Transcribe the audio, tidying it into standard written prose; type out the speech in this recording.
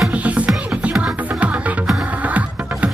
Let me hear you scream if you want some more, like.